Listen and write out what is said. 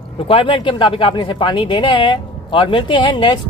Requirement के मुताबिक आपने इसे पानी देना है। और मिलते हैं नेक्स्ट।